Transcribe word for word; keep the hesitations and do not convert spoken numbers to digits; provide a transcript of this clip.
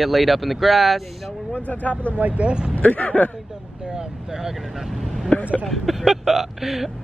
Get laid up in the grass. Yeah, you know, when one's on top of them like this, I don't think they're, they're, um, they're hugging or nothing. When one's on top of them.